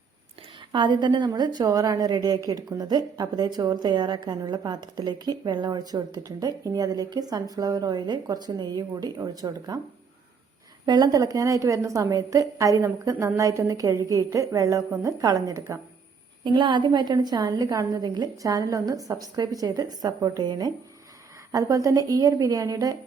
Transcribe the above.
ആദ്യം തന്നെ നമ്മൾ ചോറാണ് റെഡിയാക്കി എടുക്കുന്നത്. അപ്പോൾ ഇതേ ചോറ് തയ്യാറാക്കാനുള്ള പാത്രത്തിലേക്ക് വെള്ളം ഒഴിച്ചു കൊടുത്തിട്ടുണ്ട്. ഇനി അതിലേക്ക് സൺഫ്ലവർ ഓയിൽ കുറച്ച് നെയ്യ് കൂടി ഒഴിച്ചു കൊടുക്കാം. വെള്ളം തിളയ്ക്കാനായിട്ട് വരുന്ന സമയത്ത് അരി നമുക്ക് നന്നായിട്ടൊന്ന് കഴുകിയിട്ട് വെള്ളമൊക്കെ ഒന്ന് കളഞ്ഞെടുക്കാം. നിങ്ങൾ ആദ്യമായിട്ടാണ് ചാനൽ കാണുന്നതെങ്കിൽ ചാനലൊന്ന് സബ്സ്ക്രൈബ് ചെയ്ത് സപ്പോർട്ട് ചെയ്യണേ. അതുപോലെ തന്നെ ഈ ഒരു ബിരിയാണിയുടെ